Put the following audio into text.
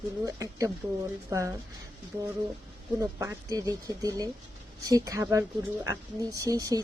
একটা বোল বা বড় কোনো পাত্রে রেখে দিলে সেই খাবারগুলো আপনি সেই সেই।